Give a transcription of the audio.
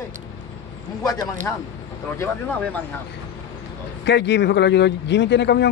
Un guardia manejando, te lo lleva de una vez manejando. ¿Qué Jimmy fue que lo ayudó? ¿Jimmy tiene camión?